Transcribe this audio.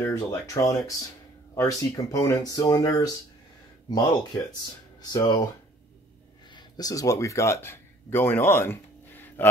Electronics, RC components, cylinders, model kits. So this is what we've got going on.